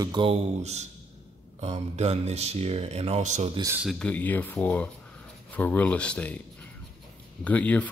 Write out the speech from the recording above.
Goals done this year. And also, this is a good year for real estate. Good year.